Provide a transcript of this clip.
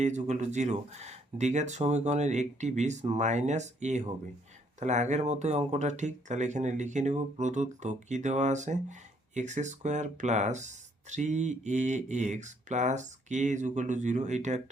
Equal to 0, দ্বিঘাত সমীকরণের একটি বীজ মাইনাস এ হবে। তাহলে আগের মতোই অঙ্কটা ঠিক। তাহলে এখানে লিখে নেব, প্রদত্ত কি দেওয়া আছে? X square plus three a x plus k is equal to 0। এটা একটা।